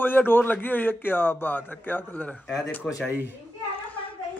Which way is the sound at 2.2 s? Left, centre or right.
Centre.